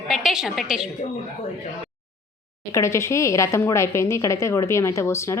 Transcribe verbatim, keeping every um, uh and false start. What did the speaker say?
పెట్టేసిన పెట్టేసిన. ఇక్కడ వచ్చేసి రథం కూడా అయిపోయింది. ఇక్కడైతే ఒడిబియ్యం అయితే పోస్తున్నారు.